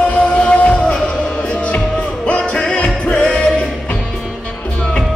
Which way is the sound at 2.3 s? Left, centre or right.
Centre.